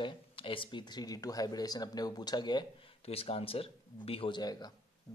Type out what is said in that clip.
sp3d2 hybridisation अपने को पूछा गया है, तो इसका आंसर बी हो जाएगा।